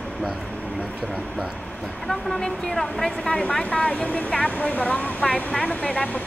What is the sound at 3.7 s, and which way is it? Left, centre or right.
Speech, left.